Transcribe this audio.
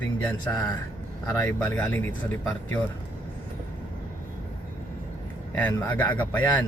Dyan sa arrival galing dito sa departure. Yan, maaga-aga pa yan.